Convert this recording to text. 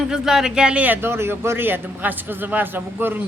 Kızları geliyor doğruyor, görüyordum kaç kızı varsa bu görünce.